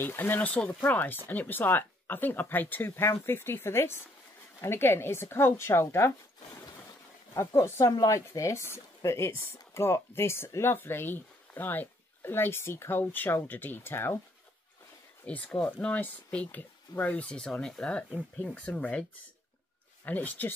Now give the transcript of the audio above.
And then I saw the price and it was like, I think I paid £2.50 for this. And again, it's a cold shoulder. I've got some like this, but it's got this lovely, like, lacy cold shoulder detail. It's got nice big roses on it, look, in pinks and reds. And it's just